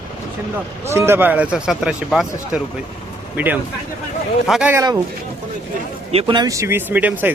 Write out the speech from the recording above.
शिंदा बाळाचा 1762 रुपये मीडियम. हा काय गेला भाऊ? 1920 medium size.